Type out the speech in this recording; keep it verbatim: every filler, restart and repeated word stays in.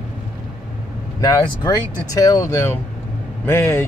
Now, it's great to tell them, man,